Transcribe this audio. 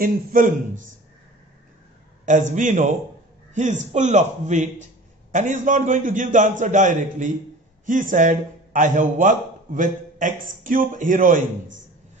In films? As we know, he is full of wit and he is not going to give the answer directly. He said, I have worked with X-Cube heroines.